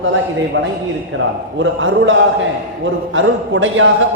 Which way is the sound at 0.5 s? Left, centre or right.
Right.